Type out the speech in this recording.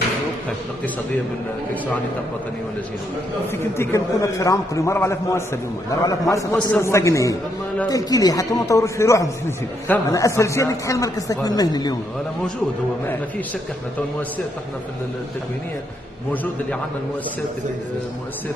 الاقتصادية سواء على نطاق وطني ولا جهوي. في كنتي كنكون أكثر عمق اليوم 4000 مؤسسة، اليوم 4000 مؤسسة تقريبا stagné تلكيلي حتى ما طوروش في روحهم. أنا أسهل شيء انك تحل مركز تكوين مهني اليوم. ولا موجود هو، ما فيش شك. إحنا تو المؤسسات إحنا في التكوينيه موجود اللي عندنا المؤسسات.